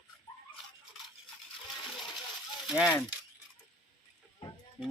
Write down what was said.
Yan.